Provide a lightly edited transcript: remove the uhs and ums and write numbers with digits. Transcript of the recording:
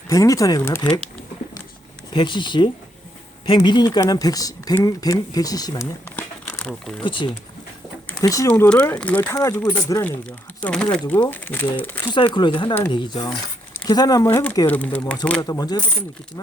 100리터네 그러면 100 100cc, 100ml니까는 100, 100, 100, 100cc 맞냐? 그럴걸요. 그치? 100cc 정도를 이걸 타가지고 일단 넣으라는 얘기죠. 합성을 해가지고 이제 two cycle로 이제 한다는 얘기죠. 계산을 한번 해볼게요, 여러분들. 뭐 저보다 더 먼저 해볼 분도 있겠지만.